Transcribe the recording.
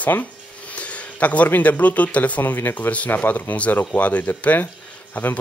Dacă vorbim de Bluetooth, telefonul vine cu versiunea 4.0 cu A2DP. Avem